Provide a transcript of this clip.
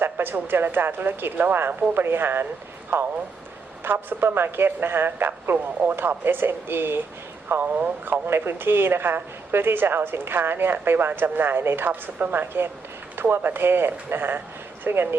จัดประชุมเจรจาธุรกิจระหว่างผู้บริหารของ ท็อปซูเปอร์มาร์เก็ตนะคะกับกลุ่ม OTOP SME ของในพื้นที่นะคะ เพื่อที่จะเอาสินค้าเนี่ยไปวางจำหน่ายในท็อปซูเปอร์มาร์เก็ตทั่วประเทศนะคะซึ่งอันนี้